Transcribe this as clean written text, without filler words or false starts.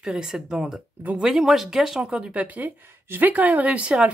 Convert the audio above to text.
Cette bande. Donc vous voyez, moi je gâche encore du papier. Je vais quand même réussir à le